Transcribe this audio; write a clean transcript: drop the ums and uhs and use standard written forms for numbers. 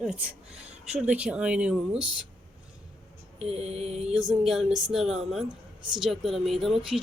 Evet. Şuradaki aynayumumuz yazın gelmesine rağmen sıcaklara meydan okuyacak.